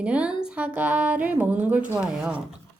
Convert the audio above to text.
사과를 먹는 걸 좋아해요.